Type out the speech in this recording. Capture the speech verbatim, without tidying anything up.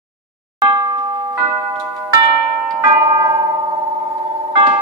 (no speech)